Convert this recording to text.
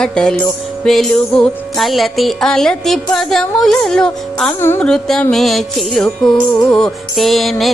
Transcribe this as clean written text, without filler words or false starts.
మాటలో వెలుగు, అలతి అలతి పదములలో అమృతమే చిలుకు, తేనె.